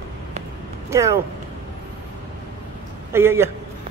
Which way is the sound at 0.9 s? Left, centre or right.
Centre.